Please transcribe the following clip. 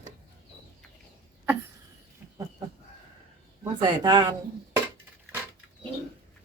บ่ใส่ถ่าน